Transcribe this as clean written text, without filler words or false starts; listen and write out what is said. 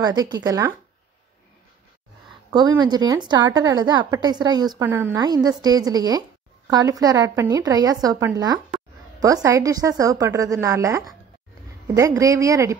வதக்கிக்கலாம். Gopi Manchurian starter அல்லது அப்படைசராக use பண்ணணும்னா இந்த ஸ்டேஜ்லேயே காலிஃப்ளவர் ஆட் பண்ணி ட்ரையாக சர்வ் பண்ணலாம். இப்போ சைட் டிஷ்ஷாக சர்வ் பண்ணுறதுனால இதை கிரேவியாக ரெடி.